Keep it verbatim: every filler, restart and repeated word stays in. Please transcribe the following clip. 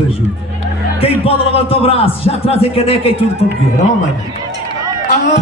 Ajude. Quem pode levanta o braço, já traz a caneca e tudo para beber, oh mano.